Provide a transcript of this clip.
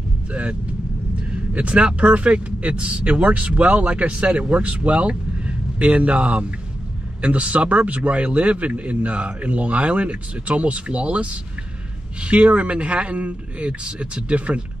It's not perfect. It works well. Like I said, it works well in the suburbs where I live in Long Island. It's almost flawless. Here in Manhattan, it's a different.